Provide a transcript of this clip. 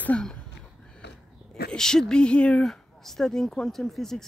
Should be here studying quantum physics.